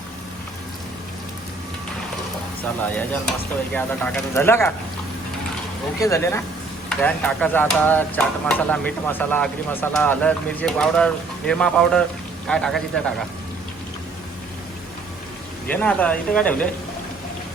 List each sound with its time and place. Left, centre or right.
2.8 s speech: centre
6.0 s speech: centre
15.7 s speech: centre